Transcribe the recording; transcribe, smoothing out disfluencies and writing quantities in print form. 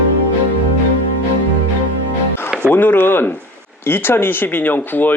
오늘은 2022년 9월